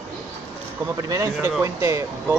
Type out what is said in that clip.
Como primera infrecuente.